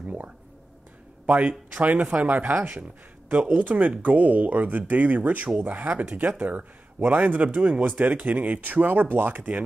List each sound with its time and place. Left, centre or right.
0.0 s a sound: right
1.2 s speech: right
3.5 s speech: right